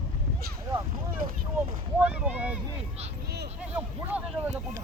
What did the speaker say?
야, 그걸 키워하고 도와주러 가야지. 그냥 본인 대전을 자꾸.